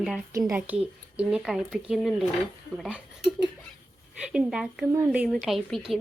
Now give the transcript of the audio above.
ഉണ്ടാക്കി ഉണ്ടാക്കി എന്നെ കഴിപ്പിക്കുന്നുണ്ടായിരുന്നു. ഇവിടെ ഉണ്ടാക്കുന്നുണ്ട്, ഇന്ന് കഴിപ്പിക്കുന്നു.